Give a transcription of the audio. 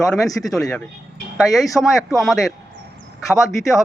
ডরমেন্সিতে চলে যাবে। তাই এই সময় একটু আমাদের খাবার দিতে হবে।